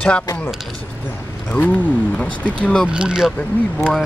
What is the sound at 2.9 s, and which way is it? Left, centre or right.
Speech, centre.